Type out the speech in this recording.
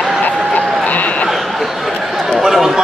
But it was